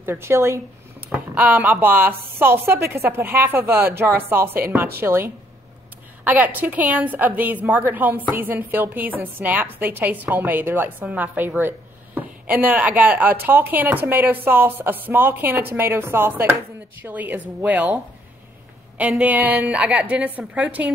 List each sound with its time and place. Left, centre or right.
0.0 s speech: right
1.1 s a woman's voice: right